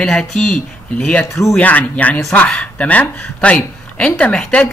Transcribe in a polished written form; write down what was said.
لها T اللي هي true، يعني صح، تمام. طيب انت محتاج.